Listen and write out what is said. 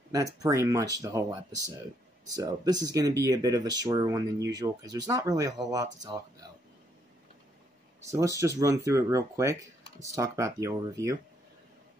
That's pretty much the whole episode. So this is going to be a bit of a shorter one than usual because there's not really a whole lot to talk about. So let's just run through it real quick. Let's talk about the overview.